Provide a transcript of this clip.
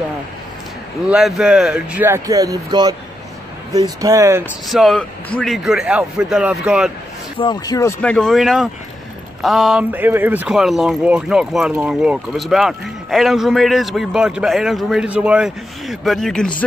Leather jacket, you've got these pants. So pretty good outfit that I've got from Qudos Bank Arena. It was quite a long walk, not quite a long walk. It was about 800 meters. We biked about 800 meters away, but you can see.